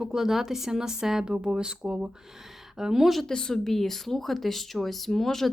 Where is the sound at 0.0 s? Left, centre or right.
Centre.